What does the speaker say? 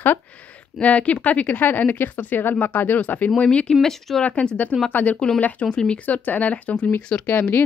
كيبقى فيك الحال انك خسرتي غير المقادير وصافي. المهم هي كما شفتوا راه كانت درت المقادير كلهم لحتهم في ال mixeur، حتى أنا لحتهم في ال mixeur كاملين.